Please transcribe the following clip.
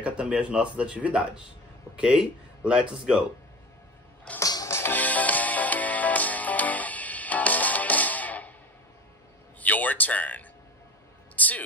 Também as nossas atividades, ok? Let's go! Your turn. 2.